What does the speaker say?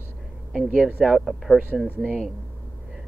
and gives out a person's name.